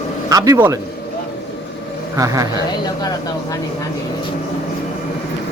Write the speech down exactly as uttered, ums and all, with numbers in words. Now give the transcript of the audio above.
আপনি বলেন। হ্যাঁ হ্যাঁ হ্যাঁ। এই লোকারা তাও খানি খানি।